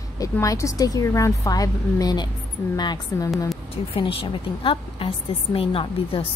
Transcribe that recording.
It might just take you around 5 minutes maximum to finish everything up, as this may not be the